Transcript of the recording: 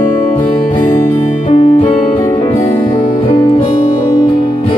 (no speech)